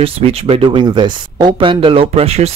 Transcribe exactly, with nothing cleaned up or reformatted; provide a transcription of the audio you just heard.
Switch by doing this. Open the low pressure